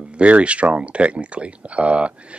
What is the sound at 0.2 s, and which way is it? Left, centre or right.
Speech, right.